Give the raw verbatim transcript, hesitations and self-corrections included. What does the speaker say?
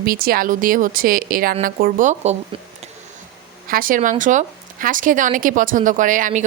বিচি আলু দিয়ে হচ্ছে এই রান্না করব হাঁসের মাংস। হাঁস খেতে অনেকেই পছন্দ করে, আমি।